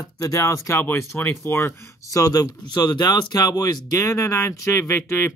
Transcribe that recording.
The Dallas Cowboys 24. So the Dallas Cowboys getting a 9th straight victory.